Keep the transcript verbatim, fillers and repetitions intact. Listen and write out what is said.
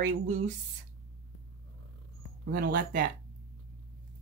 Very loose. We're gonna let that